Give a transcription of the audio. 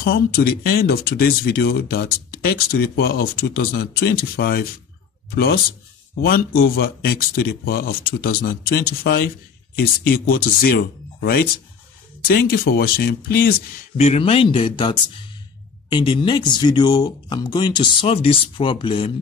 Come to the end of today's video that x to the power of 2025 plus 1 over x to the power of 2025 is equal to 0, right? Thank you for watching. Please be reminded that in the next video, I'm going to solve this problem.